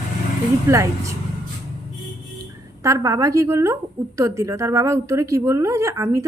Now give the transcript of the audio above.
Replied, তার বাবা কি করলো? উত্তর দিল। তার বাবা উত্তরে কি বললো যে আমি তো